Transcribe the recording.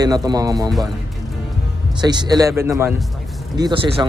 Na to mga kamamba. No? Size 11 naman dito sa isang